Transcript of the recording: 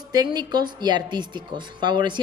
Técnicos y artísticos, favoreciendo.